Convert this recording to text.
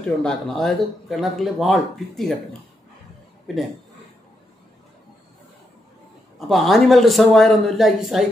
ഉണ്ടാക്കണം, അതായത് കിണറിൽ വാൾ ഭിത്തി കെട്ടണം. പിന്നെ അപ്പോൾ ആനിമൽ റിസർവയർ ഒന്നുമില്ല. ഈ.